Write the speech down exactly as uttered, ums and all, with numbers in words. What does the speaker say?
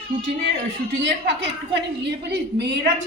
শুটিংয়ের শুটিংয়ের ফাঁকে একটুখানি ইয়ে বলি, মেয়েরা।